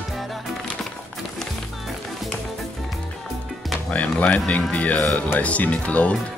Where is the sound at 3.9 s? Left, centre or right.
Left.